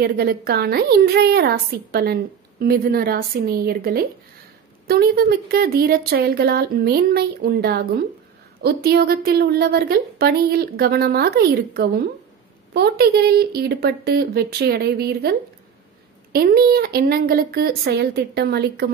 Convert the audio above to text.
நேயர்களுக்கான இன்றைய ராசி பலன். மிதுன ராசி நேயர்களே, துணிவுமிக்க தீரச் செயல்களால் மேன்மை உண்டாகும். உத்தியோகத்தில் உள்ளவர்கள் பணியில் கவனமாக இருக்கவும். போட்டிகளில் ஈடுபட்டு வெற்றியடைவீர்கள். எண்ணிய எண்ணங்களுக்கு செயல் திட்டம் அளிக்க.